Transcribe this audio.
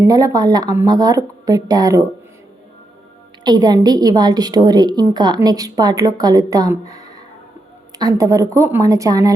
వెన్నెల వాళ్ళ అమ్మగారు పెట్టారు. ఇదండి ఇవాల్టి స్టోరీ. ఇంకా నెక్స్ట్ పార్ట్లో కలుద్దాం. అంతవరకు మన ఛానల్.